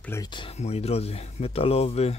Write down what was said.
Plate, moi drodzy, metalowy.